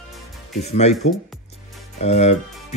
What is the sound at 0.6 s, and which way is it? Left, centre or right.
Speech, centre.